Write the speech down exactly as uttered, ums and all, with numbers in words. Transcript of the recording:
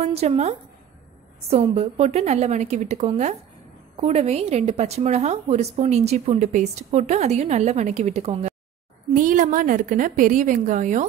கொஞ்சமாக சோம்பு போட்டு நல்லா வணக்கி விட்டுக்கோங்க. கூடவே ரெண்டு பச்சை மிளகா, ஒரு ஸ்பூன் இஞ்சி பூண்டு பேஸ்ட் போட்டு அதையும் நல்லா வணக்கி விட்டுக்கோங்க. நீளமாக நறுக்குன பெரிய வெங்காயம்.